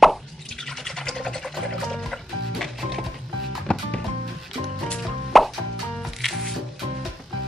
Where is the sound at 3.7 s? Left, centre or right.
Left.